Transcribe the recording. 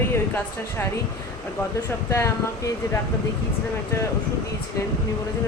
ওই কাজটা সারি। আর গত সপ্তাহে আমাকে যে ডাক্তার দেখিয়েছিলাম, একটা ওষুধ দিয়েছিলেন, উনি বলেছেন।